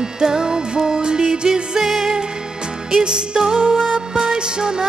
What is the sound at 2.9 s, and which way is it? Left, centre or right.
Music, right.